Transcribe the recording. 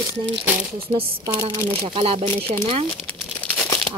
9 pesos. Mas parang ano siya, kalaban na siya ng